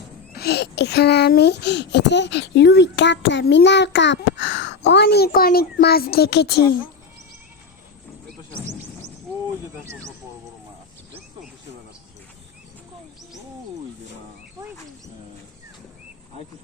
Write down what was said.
এখানে আমি এসে লুই, কাতলা, মিনার কাপ অনেক অনেক মাছ দেখেছি। ওই যে দেখো সব বড় বড় মাছ দেখছো, ভেসে বেড়াচ্ছে। ওই যে মাছ। হ্যাঁ।